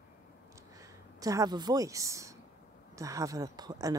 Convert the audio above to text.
To have a voice, to have an